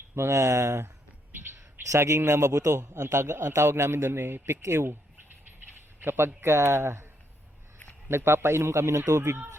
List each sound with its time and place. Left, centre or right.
0.3 s a man's voice: right
1.3 s a sound: right
1.5 s a man's voice: right
6.0 s a man's voice: right
8.1 s a man's voice: right